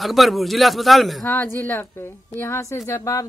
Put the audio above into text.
अकबरपुर जिला अस्पताल में? हाँ, जिला पे। यहाँ से जवाब।